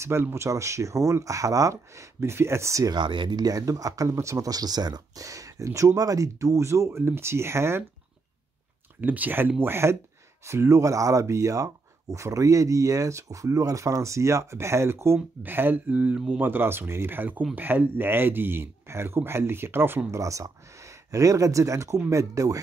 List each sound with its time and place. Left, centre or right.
0.0 s speech: right
2.9 s speech: right
9.0 s speech: right
20.2 s speech: right